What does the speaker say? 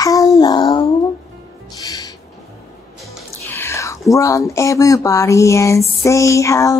Hello. Run everybody and say hello.